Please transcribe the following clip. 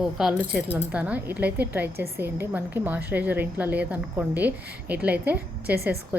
కాళ్ళు చేతులంతానా. ఇట్లయితే ట్రై చేసేయండి. మనకి మాయిశ్చరైజర్ ఇంట్లో లేదనుకోండి, ఇట్లయితే చేసేసుకో.